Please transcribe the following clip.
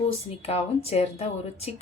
பூசணிக்காவும் சேர்ந்த ஒரு.